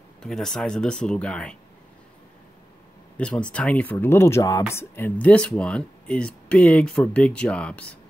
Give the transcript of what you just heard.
Look at the size of this little guy. This one's tiny for little jobs, and this one is big for big jobs.